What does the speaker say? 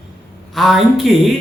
ಆ ಅಂಕಿ.